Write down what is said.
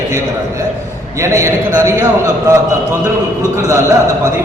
கேட்குறாங்க. ஏன்னா எனக்கு நிறைய அவங்க தொந்தரவுகள் கொடுக்கறதால அந்த பதவி.